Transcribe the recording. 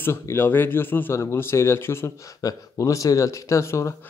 Su ilave ediyorsunuz. Yani bunu seyreltiyorsunuz ve bunu seyrelttikten sonra